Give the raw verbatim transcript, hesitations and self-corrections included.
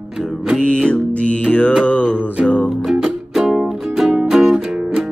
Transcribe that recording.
The real deals, oh.